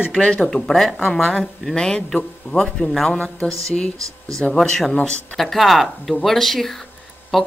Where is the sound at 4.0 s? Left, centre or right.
Right.